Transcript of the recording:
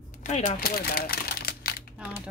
Oh, you don't have to worry about it. I don't have to.